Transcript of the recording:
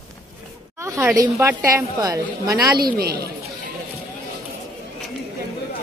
Hadimba temple Manali में।